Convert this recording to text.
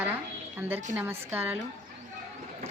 అందరికీ నమస్కారాలు.